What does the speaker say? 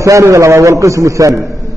Aaniga labaad walqismu thaani.